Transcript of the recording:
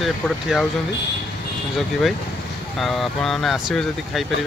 ଏପଟେ ଠିଆ ହେଉଛନ୍ତି ଜଗି ଭାଇ। ଆଉ ଆପଣମାନେ ଆସିବେ ଯଦି ଖାଇପାରିବେ।